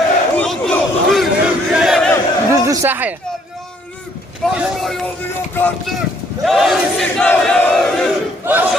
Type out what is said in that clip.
Düz düz sahaya. Başka yolu yok artık.